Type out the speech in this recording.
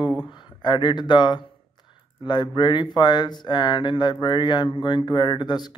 Edit the library files, and in library I'm going to edit the